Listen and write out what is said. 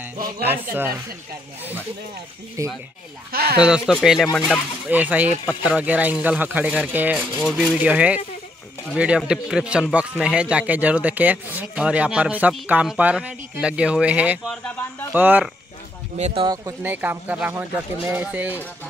ऐसा ठीक है। तो दोस्तों पहले मंडप ऐसा ही पत्थर वगैरह एंगल खड़े करके, वो भी वीडियो है, video description box में है, जाके जरूर देखें। और यहाँ पर सब काम पर लगे हुए हैं और मैं तो कुछ नहीं काम कर रहा हूँ, जो कि मैं ऐसे ही।